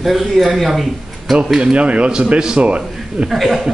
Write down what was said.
Healthy and yummy. Healthy and yummy. Well, that's the best thought.